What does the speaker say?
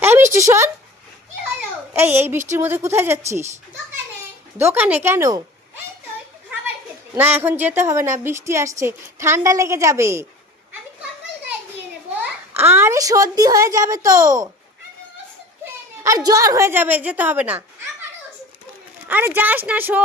এই মিষ্টি শোন, এই বৃষ্টির মধ্যে কোথায় যাচ্ছিস? দোকানে কেন? না, এখন যেতে হবে না, বৃষ্টি আসছে, ঠান্ডা লেগে যাবে। আরে সর্দি হয়ে যাবে তো, আর জ্বর হয়ে যাবে, যেতে হবে না। আরে যাস না, শোন।